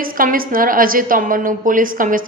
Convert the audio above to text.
Commissioner Ajay તોમરનું police commissioner.